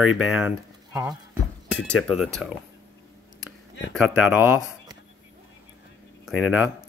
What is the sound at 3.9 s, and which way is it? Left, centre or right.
Speech, centre.